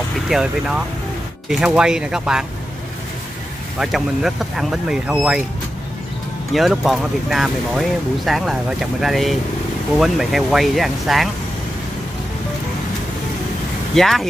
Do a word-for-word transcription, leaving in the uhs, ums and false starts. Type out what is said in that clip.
Đi chơi với nó. Thì heo quay nè các bạn. Vợ chồng mình rất thích ăn bánh mì heo quay. Nhớ lúc còn ở Việt Nam thì mỗi buổi sáng là vợ chồng mình ra đây mua bánh mì heo quay để ăn sáng. Giá thì